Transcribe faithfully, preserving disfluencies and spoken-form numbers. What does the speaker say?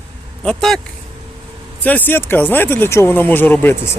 А так, ця сітка, знаєте, для чого вона може робитися?